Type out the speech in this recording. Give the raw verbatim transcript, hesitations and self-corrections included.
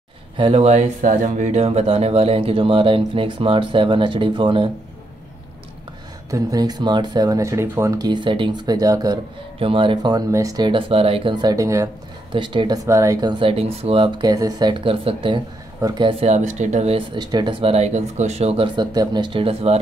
Hello guys, आज हम video में बताने वाले हैं कि जो हमारा Infinix Smart seven H D phone है, तो Infinix Smart seven H D phone की सेटिंग्स पे जाकर जो हमारे फ़ोन में status bar icon setting है, तो status bar icon settings को आप कैसे सेट कर सकते हैं और कैसे आप status status bar icons को शो कर सकते हैं अपने स्टेटस बार।